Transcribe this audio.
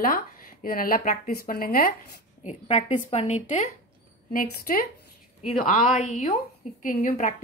இதை நல்லா ப்ராக்டிஸ் பண்ணுங்கள். ப்ராக்டிஸ் பண்ணிவிட்டு நெக்ஸ்ட்டு இது ஆயும் இக்கிங்கும் ப்ராக்டிஸ்.